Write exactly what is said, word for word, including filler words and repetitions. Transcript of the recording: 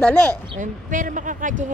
Dali. Pero makakatsi.